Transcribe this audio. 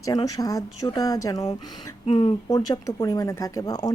যেন সাহায্যটা যেন পর্যাপ্ত পরিমাণে থাকে বা।